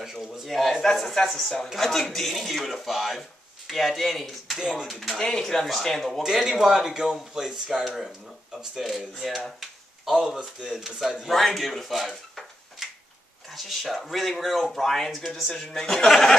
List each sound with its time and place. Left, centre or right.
0.0 s speech: centre
0.5 s speech: centre
4.6 s speech: centre
4.8 s speech: centre
5.2 s speech: centre
6.2 s speech: centre
9.6 s a sound: centre
10.4 s speech: centre
11.3 s a sound: centre
13.5 s speech: centre
15.5 s speech: centre